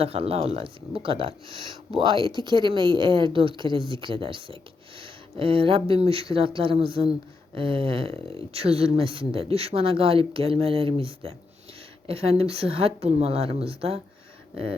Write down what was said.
Sadakallahu lazim. Bu kadar. Bu ayeti kerimeyi eğer 4 kere zikredersek, Rabbim müşkülatlarımızın çözülmesinde, düşmana galip gelmelerimizde, efendim sıhhat bulmalarımızda.